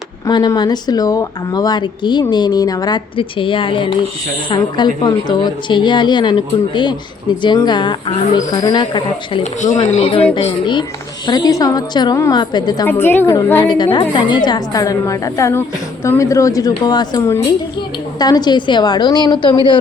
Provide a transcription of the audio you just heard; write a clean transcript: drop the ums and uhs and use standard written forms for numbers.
మన మనసులో అమ్మవారికి నేను ఈ నవరాత్రి చేయాలి అని సంకల్పంతో చెయ్యాలి అని అనుకుంటే నిజంగా ఆమె కరుణా కటాక్షాలు ఎప్పుడూ మన మీద ఉంటాయండి. ప్రతి సంవత్సరం మా పెద్ద తమ్ముడు ఇక్కడ ఉన్నాడు కదా, తనే చేస్తాడనమాట. తను 9 రోజులు ఉపవాసం ఉండి తను చేసేవాడు. నేను 9వ.